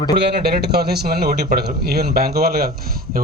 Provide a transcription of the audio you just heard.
ఎప్పుడైనా direct call చేసి మనల్ని ఓటీపీ అడగరు. ఈవెన్ బ్యాంకు వాళ్ళు కాదు.